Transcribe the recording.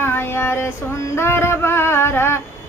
अरे सुंदर बारा।